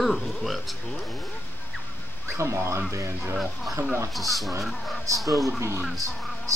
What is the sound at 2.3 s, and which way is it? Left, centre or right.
Speech, right.